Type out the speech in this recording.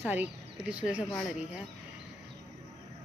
सारी रिशु संभाल रही है।